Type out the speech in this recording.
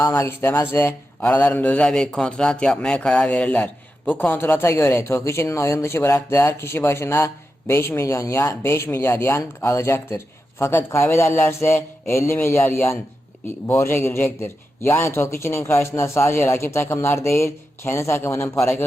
Almak istemez ve aralarında özel bir kontrat yapmaya karar verirler. Bu kontrata göre Tokichi'nin oyun dışı bıraktığı her kişi başına 5 milyar yen alacaktır. Fakat kaybederlerse 50 milyar yen borca girecektir. Yani Tokichi'nin karşısında sadece rakip takımlar değil, kendi takımının para